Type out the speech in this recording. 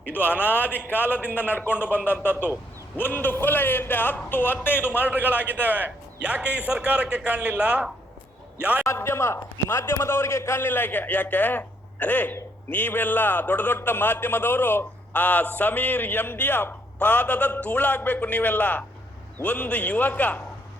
ಇದು ಅನಾದಿ ಕಾಲದಿಂದ ನಡ್ಕೊಂಡು ಬಂದಂತದ್ದು. ಒಂದು ಕೊಲೆ ಎಂದೇ 10-15 ಮರ್ಡರ್ಗಳಾಗಿದ್ದಾವೆ. ಯಾಕೆ ಈ ಸರ್ಕಾರಕ್ಕೆ ಕಾಣ್ಲಿಲ್ಲ? ಯಾವ ಮಾಧ್ಯಮದವರಿಗೆ ಕಾಣ್ಲಿಲ್ಲ ಯಾಕೆ? ಅರೇ, ನೀವೆಲ್ಲ ದೊಡ್ಡ ದೊಡ್ಡ ಮಾಧ್ಯಮದವರು ಆ ಸಮೀರ್ MDಯ ಪಾದದ ಧೂಳಾಗ್ಬೇಕು ನೀವೆಲ್ಲ. ಒಂದು ಯುವಕ.